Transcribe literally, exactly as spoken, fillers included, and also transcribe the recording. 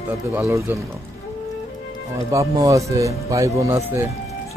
তাদের ভালোর জন্য। আমার বাপ মাও আছে, ভাই বোন আছে।